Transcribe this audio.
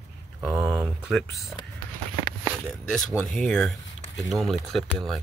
Clips. And then this one here is normally clipped in like